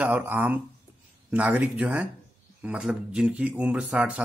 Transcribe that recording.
और आम नागरिक जो हैं, मतलब जिनकी उम्र 60 साल।